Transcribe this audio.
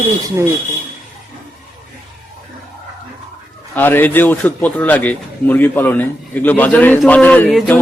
Risk নেই এতে। আর এই যে ওষুধপত্র লাগে মুরগি পালনে, এগুলো বাজারে কেমন?